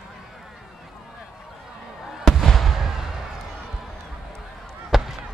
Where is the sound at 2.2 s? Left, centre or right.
Centre.